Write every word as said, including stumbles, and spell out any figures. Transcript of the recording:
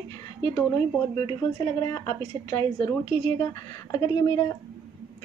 ये दोनों ही बहुत ब्यूटीफुल से लग रहा है, आप इसे ट्राई ज़रूर कीजिएगा। अगर ये मेरा।